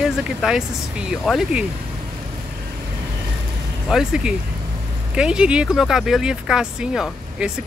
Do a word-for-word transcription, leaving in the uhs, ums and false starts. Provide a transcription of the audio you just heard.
Que tá esses fios. Olha aqui. Olha isso aqui. Quem diria que o meu cabelo ia ficar assim, ó. Esse